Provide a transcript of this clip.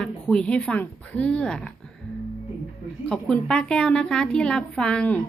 คุยให้ฟังเพื่อ ขอบคุณป้าแก้วนะคะที่รับฟัง